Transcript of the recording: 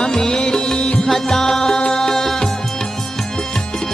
मेरी खता।